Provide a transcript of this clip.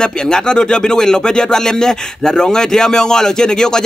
Pien ŋat a doŋ tye abino wilo pe tye atwal lemne. Daŋ doŋ tye ame oŋolo cenegi oko.